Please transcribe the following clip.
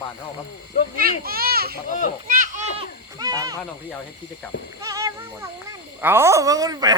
บ้านเฮาครับ โชคดี บางกะโพก ทางพาน้องที่เอาให้กิจกรรม เอามันไป